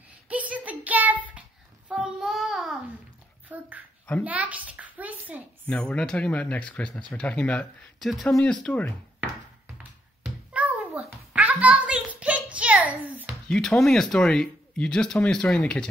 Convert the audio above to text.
This is the gift for Mom for next Christmas. No, we're not talking about next Christmas. We're talking about, just tell me a story. No, I have all these pictures. You told me a story. You just told me a story in the kitchen.